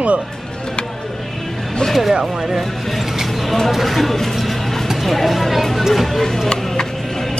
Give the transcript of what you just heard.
Look. Look at that one right there.